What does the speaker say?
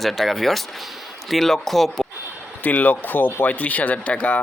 টাকা ভিউয়ার্স, 3,35,000 টাকা।